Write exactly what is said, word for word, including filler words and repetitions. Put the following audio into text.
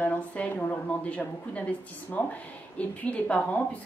À l'enseigne, on leur demande déjà beaucoup d'investissement. Et puis les parents, puisque